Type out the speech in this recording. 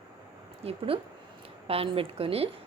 ఇప్పుడు ప్యాన్ పెట్టుకొని.